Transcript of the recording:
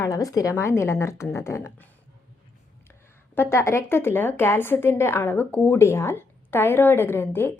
അളവ് സ്ഥിരമായി നിലനിർത്തുന്നത് എന്ന്. അപ്പം രക്തത്തിൽ കാൽസ്യത്തിൻ്റെ അളവ് കൂടിയാൽ തൈറോയിഡ് ഗ്രന്ഥി.